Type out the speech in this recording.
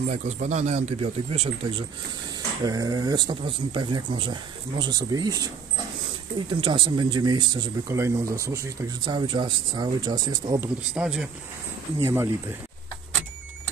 Mleko zbadane, antybiotyk wyszedł, także 100% pewniak może sobie iść. I tymczasem będzie miejsce, żeby kolejną zasuszyć, także cały czas jest obrót w stadzie i nie ma lipy.